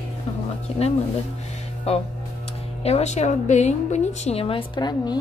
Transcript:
Arruma aqui, né, Amanda? Ó, eu achei ela bem bonitinha, mas pra mim,